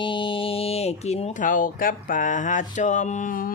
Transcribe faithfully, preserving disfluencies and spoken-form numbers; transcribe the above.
กินข้าวกับปลาจอม